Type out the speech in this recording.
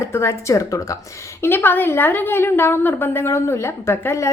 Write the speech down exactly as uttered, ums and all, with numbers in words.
അടുത്തതായിട്ട് ചേർത്ത് കൊടുക്കാം. ഇനിയിപ്പോൾ അത് എല്ലാവരുടെ കയ്യിലും ഉണ്ടാവണം നിർബന്ധങ്ങളൊന്നുമില്ല. ഇപ്പൊക്കെ എല്ലാവരും.